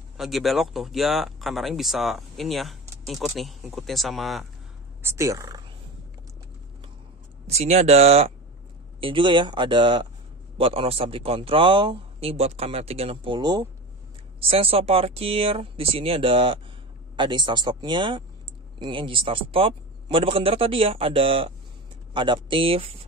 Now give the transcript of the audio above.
Lagi belok tuh, dia kameranya bisa ini ya, ngikut nih, ngikutin sama setir. Di sini ada ini juga ya, ada buat on stability control, ini buat kamera 360, sensor parkir. Di sini ada start stopnya, ini engine start stop. Mode berkendara tadi ya, ada adaptif.